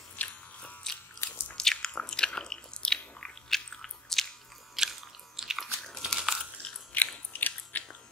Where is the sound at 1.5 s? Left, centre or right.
Centre.